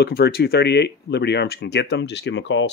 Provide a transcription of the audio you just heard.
Looking for a 238? Liberty Arms can get them. Just give them a call,